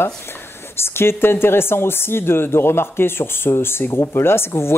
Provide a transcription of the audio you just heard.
Ce qui est intéressant aussi de remarquer sur ces groupes-là, c'est que vous